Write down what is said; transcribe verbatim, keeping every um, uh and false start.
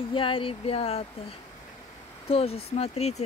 Я, ребята, тоже смотрите.